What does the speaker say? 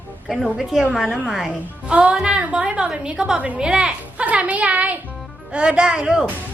ก็หนูไปเที่ยวมานะใหม่ โอ้น่าหนูบอกให้บอกแบบนี้ก็บอกแบบนี้แหละ เข้าใจไหมยาย เออได้ลูก